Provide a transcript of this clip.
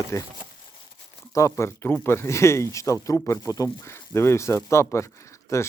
Тапер, трупер. Я її читав трупер, потім дивився тапер. Теж.